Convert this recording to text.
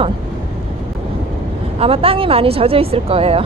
아마 땅이 많이 젖어 있을 거예요.